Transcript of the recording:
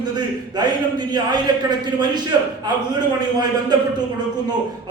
ദൈനംദിനി ആയിരക്കണക്കിന് മനുഷ്യർ ആ വീട് പണിയുമായി ബന്ധപ്പെട്ടു കൊടുക്കുന്നു.